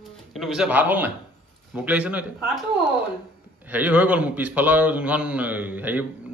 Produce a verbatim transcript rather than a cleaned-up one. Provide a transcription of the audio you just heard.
কিন্তু পিছে ভাত হ'ল নাই? ভোক লাগিছে ন এতিয়া? ভাতো হ'ল। হেৰি হৈ গ'ল, মোৰ পিছফালৰ যোনখন হেৰি।